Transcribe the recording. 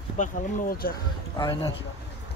Bakalım ne olacak. Aynen.